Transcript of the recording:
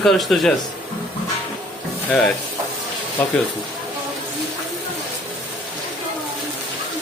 Karıştıracağız. Evet. Bakıyorsun.